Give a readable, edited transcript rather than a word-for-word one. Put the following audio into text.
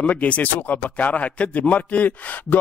Ma geysay suuqa Bakaaraha kadib markii.